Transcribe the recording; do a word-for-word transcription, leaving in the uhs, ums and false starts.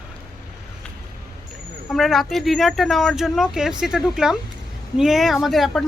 আমরা রাতে ডিনারটা নেওয়ার জন্য কেএফসিতে ঢুকলাম, নিয়ে আমাদের অ্যাপার্টমেন্ট।